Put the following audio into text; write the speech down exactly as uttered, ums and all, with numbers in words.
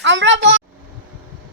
আমরা।